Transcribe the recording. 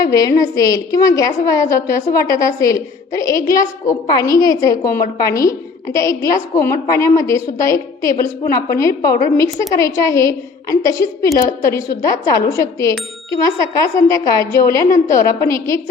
वेळ नसेल किंवा गॅस वाया जातोय असं वाटत असेल तर एक ग्लास पाणी घ्यायचं आहे, कोमट पाणी, आणि त्या एक ग्लास कोमट पाण्यामध्ये सुद्धा एक टेबलस्पून आपण हे पावडर मिक्स करायचे आहे आणि तशीच पिलं तरीसुद्धा चालू शकते. किंवा सकाळ संध्याकाळ जेवल्यानंतर आपण एक एक